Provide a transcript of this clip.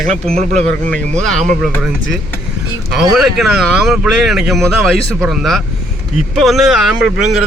பொம்பளை பிள்ளை பிறக்கணும்னு நினைக்கும் போது ஆம்பளை பிள்ளை பிறந்துச்சு. அவளுக்கு நாங்கள் ஆம்பளை பிள்ளையே நினைக்கும் போது தான் வயசு பிறந்தா. இப்போ வந்து ஆம்பளை பிள்ளைங்கிறது.